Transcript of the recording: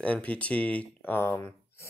NPT.